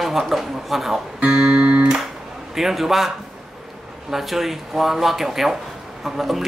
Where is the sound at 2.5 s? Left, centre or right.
Centre.